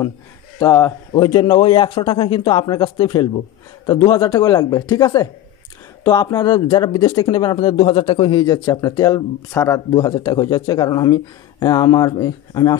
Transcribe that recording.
তা ওই জন্য ওই 100 টাকা কিন্তু আপনার কাছ থেকে ফেলবো, তা 2000 টাকা লাগবে, ঠিক আছে? তো আপনারা যারা বিদেশ থেকে নেবেন আপনাদের 2000 টাকা হয়ে যাচ্ছে, আপনার তেল ছাড়া 2000 টাকা হয়ে যাচ্ছে। কারণ আমি।